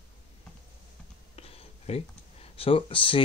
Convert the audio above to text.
Right? So